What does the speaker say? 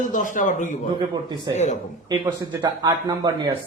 10টা আবার ঢুকে পড়ে। ঢুকে পড়তেছে। এরকম। এই পাশে যেটা 8 নাম্বার নিয়ে আসছে।